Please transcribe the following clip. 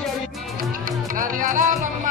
Na nialapan ma.